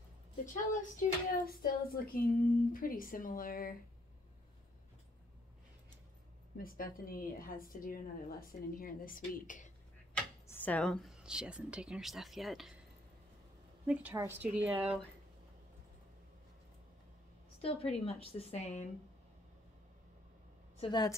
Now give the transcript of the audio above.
The cello studio still is looking pretty similar. Miss Bethany has to do another lesson in here this week, so she hasn't taken her stuff yet. The guitar studio, still pretty much the same. So that's